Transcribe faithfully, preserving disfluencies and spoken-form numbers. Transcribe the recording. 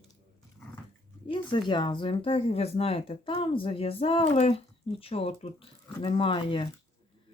І зав'язуємо. Так, як ви знаєте, там зав'язали, нічого тут немає.